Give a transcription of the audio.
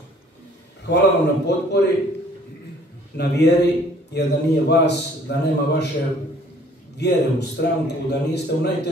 Hvala vam na potpori, na vjeri, jer da nije vas, da nema vaše vjere u stranku, da niste u najtežim